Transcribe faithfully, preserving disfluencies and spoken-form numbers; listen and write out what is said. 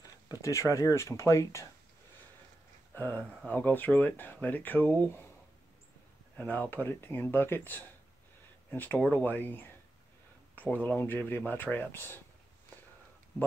But this right here is complete. Uh, I'll go through it, let it cool, and I'll put it in buckets and store it away for the longevity of my traps.